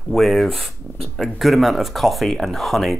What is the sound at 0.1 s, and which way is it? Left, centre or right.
Speech, centre.